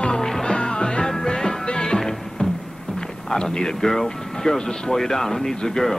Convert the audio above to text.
I don't need a girl. Girls just slow you down. Who needs a girl?